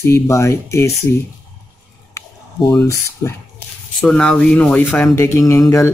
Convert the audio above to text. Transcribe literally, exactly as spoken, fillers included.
C by A C whole square. So now we know if I am taking angle.